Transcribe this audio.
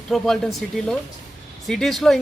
Metropolitan సిటీస్లో.